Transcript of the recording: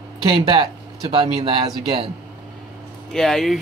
Came back to bite me in the ass again. Yeah,